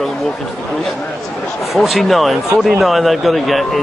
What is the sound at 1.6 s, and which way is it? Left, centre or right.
Speech, centre.